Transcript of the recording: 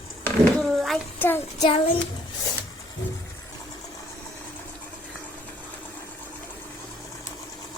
লাইটটা জ্বালাই।